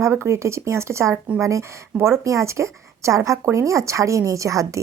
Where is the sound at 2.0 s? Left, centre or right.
Right.